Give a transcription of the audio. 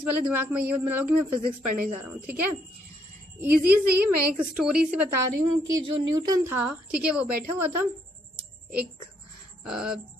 पहले दिमाग में ये मत बना लो कि मैं फिजिक्स पढ़ने जा रहा हूँ, ठीक है। इजी सी मैं एक स्टोरी से बता रही हूँ कि जो न्यूटन था, ठीक है, वो बैठा हुआ था एक।